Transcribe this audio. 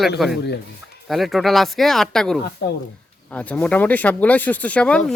Collect করেন। করি আর কি। তাহলে টোটাল আজকে 8টা গরু। 8টা গরু। আচ্ছা, মোটামুটি সবগুলোই সুস্থ সবল।